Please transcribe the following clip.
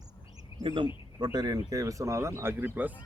மீண்டும் Rotarian K Viswanathan, agri plus.